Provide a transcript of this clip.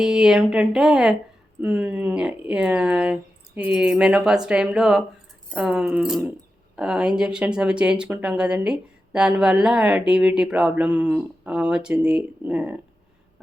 ఏమిటంటే ఈ మెనోపాజ్ టైంలో ఇంజెక్షన్స్ అవి చేయించుకుంటాం కదండి, దానివల్ల DVT problem వచ్చింది.